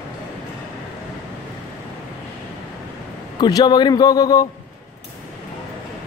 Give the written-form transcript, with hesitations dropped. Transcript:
Good job, Agrim. Go, go, go.